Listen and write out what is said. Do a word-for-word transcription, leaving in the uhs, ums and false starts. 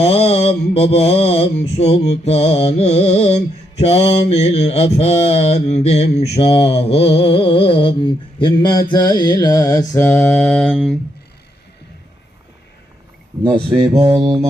Babam sultanım, Kamil efendim şahım, himmet eyle sen. Nasip olmaz.